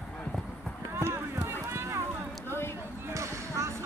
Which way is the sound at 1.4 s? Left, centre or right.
Right.